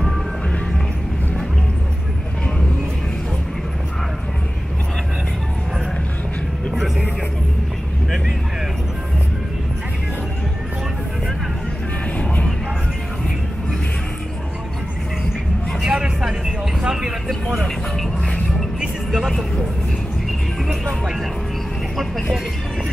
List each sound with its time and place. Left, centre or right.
12.2 s music: left
15.8 s vehicle: centre
17.3 s music: centre
18.8 s music: centre
21.9 s vehicle: centre